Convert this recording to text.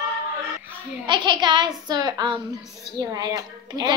Yeah. Okay, guys, so, see you later.